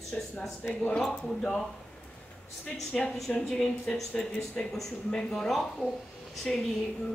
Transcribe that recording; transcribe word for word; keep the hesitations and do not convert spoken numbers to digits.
Szesnastego roku do stycznia tysiąc dziewięćset czterdziestego siódmego roku, czyli